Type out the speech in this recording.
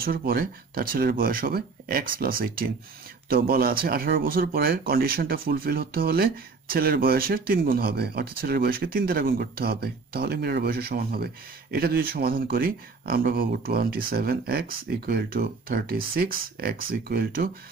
বছর পরে তার ছেলের বয়স হবে এক্স প্লাস 18। তো বলা আছে 18 বছর পরে কন্ডিশনটা ফুলফিল হতে হলে ছেলের বয়সের 3 গুণ হবে, অর্থাৎ ছেলের বয়সকে 3 দ্বারা গুণ করতে হবে, তাহলে মীরার বয়সের সমান হবে। এটা যদি সমাধান করি আমরা পাবো 27x equal to 36, x equal to